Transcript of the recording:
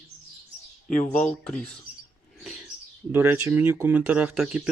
І Валтріс. До речі, мені в коментарях так і